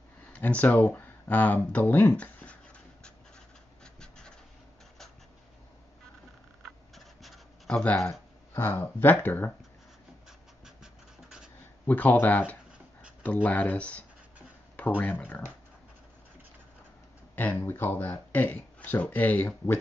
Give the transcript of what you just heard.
And so the length of that vector, we call that the lattice parameter. And we call that A. So A with